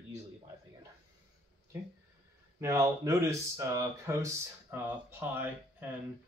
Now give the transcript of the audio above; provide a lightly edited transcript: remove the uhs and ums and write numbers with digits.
Easily, in my opinion. Okay. Now notice cos pi n.